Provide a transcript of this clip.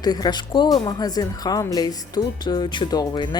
Іграшковий магазин Хамлейс тут чудовий.